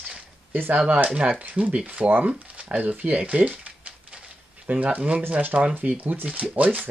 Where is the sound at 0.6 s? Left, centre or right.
Right.